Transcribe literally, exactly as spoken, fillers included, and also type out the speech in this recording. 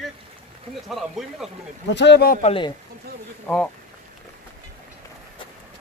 근데 잘 안 보입니다, 선배님. 더 찾아봐, 빨리. 한번 찾아보겠습니다. 어.